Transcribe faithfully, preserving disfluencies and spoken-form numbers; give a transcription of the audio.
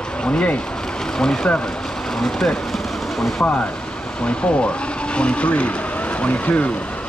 twenty-eight, twenty-seven, twenty-six, twenty-five, twenty-four, twenty-three, twenty-two.